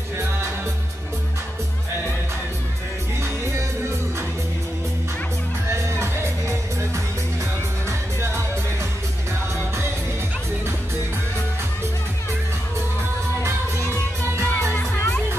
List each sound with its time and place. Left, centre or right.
5.7 s music: right
14.5 s music: left